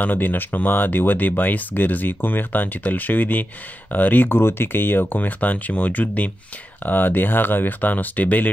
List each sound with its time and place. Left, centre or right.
0.0 s speech: left